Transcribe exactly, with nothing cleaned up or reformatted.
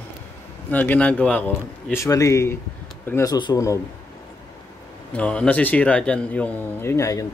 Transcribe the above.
Na ginagawa ko, usually pag nasusunog, no, nasisira dyan yung, yun nga, yung.